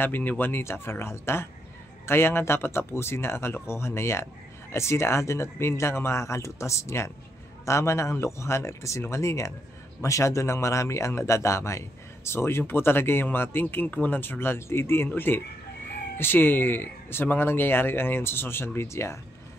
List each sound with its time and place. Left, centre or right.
0.0 s speech: left